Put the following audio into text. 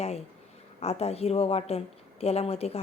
आहे. आता हिरवं वाटण तेलामध्ये.